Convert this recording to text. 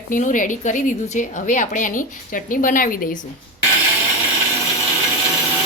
ચટણીનું ready કરી દીધું છે. હવે આપણે એની ચટણી બનાવી દઈશું.